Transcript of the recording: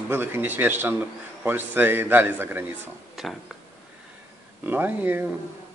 Byłych Nieświeżczan w Polsce i dali za granicą. Tak. No i